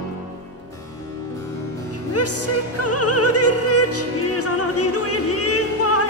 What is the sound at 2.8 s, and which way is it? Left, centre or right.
Opera, left.